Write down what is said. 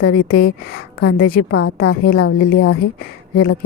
तर इथे कांद्याची पात आहे लावलेली आहे, ज्याला की.